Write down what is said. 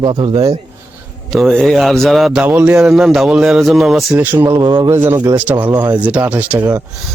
পাথর দেয়। তো এই আর যারা ডাবল লেয়ারের নেন, ডাবল লেয়ারের জন্য আমরা সিলেকশন বালু ব্যবহার করি যেন গ্লেজটা ভালো হয়, যেটা 28 টাকা।